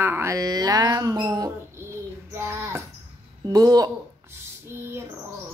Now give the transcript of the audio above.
Ya'lamu idza Bu. Bu'sira.